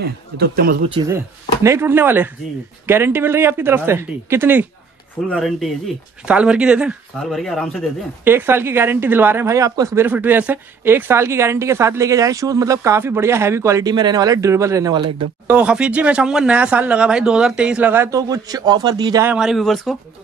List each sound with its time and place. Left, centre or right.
0.0 s speech: right
0.8 s speech: centre